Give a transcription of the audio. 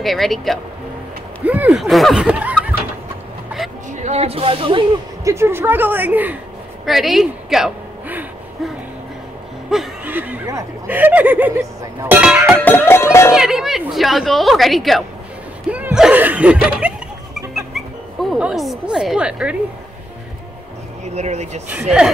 Okay, ready, go. You're juggling? Get your juggling. Ready, go. You're going to have to clean up your faces, I know. We can't even juggle. Ready, go. Ooh, a split. Split, ready? You literally just sit.